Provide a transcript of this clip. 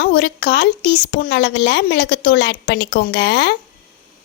ஒரு 1/4 டீஸ்பூன் அளவில் மிளகுத்தூள் ஆட் பண்ணிக்கோங்க.